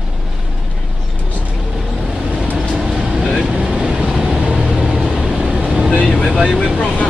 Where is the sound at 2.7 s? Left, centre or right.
Centre.